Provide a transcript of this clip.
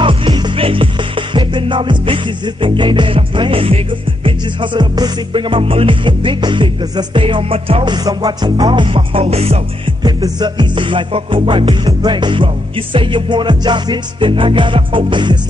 All these bitches. Pimping all these bitches is the game that I'm playing, niggas. Bitches hustle the pussy, bringing my money in big figures. I stay on my toes, I'm watching all my hoes. So pimping's a easy life, fuck a wife in the bankroll. You say you want a job, bitch, then I gotta open this.